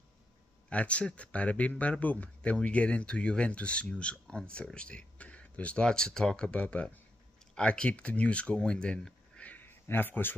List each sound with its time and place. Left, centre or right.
0.7 s speech: centre